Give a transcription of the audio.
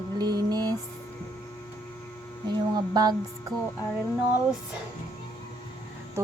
Maglinis. Yan yung mga bags ko, Arnold's.